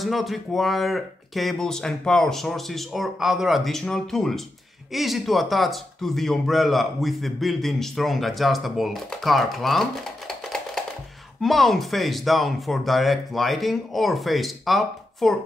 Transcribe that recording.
Does not require cables and power sources or other additional tools. Easy to attach to the Ombraz with the built-in strong adjustable car clamp. Mount face down for direct lighting or face up for